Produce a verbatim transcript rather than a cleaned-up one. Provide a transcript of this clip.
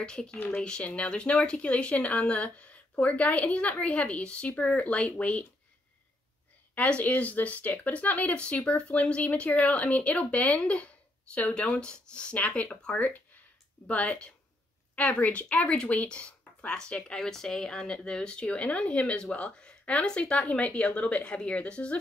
Articulation. Now, there's no articulation on the Porg guy, and he's not very heavy. He's super lightweight, as is the stick, but it's not made of super flimsy material. I mean, it'll bend, so don't snap it apart, but average, average weight plastic, I would say, on those two, and on him as well. I honestly thought he might be a little bit heavier. This is the